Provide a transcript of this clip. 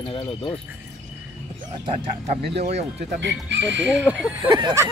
Los dos. También le voy a usted también. Por culo.